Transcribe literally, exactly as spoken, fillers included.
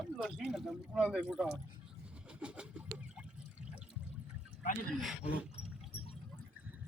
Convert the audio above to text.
কুড়াল দে গোটা।